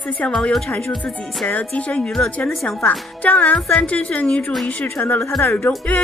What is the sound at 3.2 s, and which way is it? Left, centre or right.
Speech, left.